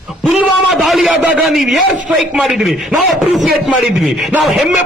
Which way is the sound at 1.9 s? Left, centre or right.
Right.